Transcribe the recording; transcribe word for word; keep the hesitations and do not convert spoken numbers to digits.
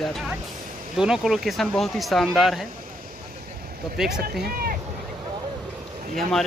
दोनों का लोकेशन बहुत ही शानदार है, तो आप देख सकते हैं। ये हमारे।